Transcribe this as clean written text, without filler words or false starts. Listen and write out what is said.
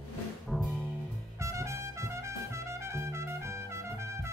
(no speech)